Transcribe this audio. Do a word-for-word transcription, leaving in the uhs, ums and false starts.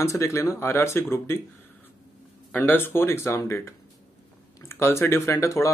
से देख लेना, R R C group D underscore exam date. कल से डिफरेंट है थोड़ा।